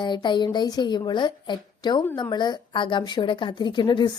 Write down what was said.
Tie and dye ചെയ്യുമ്പോൾ ഏറ്റവും നമ്മൾ ആകാംക്ഷയോടെ കാത്തിരിക്കുന്ന ഒരു